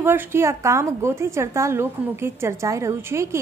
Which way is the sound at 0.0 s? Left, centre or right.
Centre.